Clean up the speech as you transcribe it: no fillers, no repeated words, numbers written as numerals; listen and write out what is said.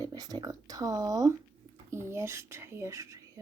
Z tego to i jeszcze.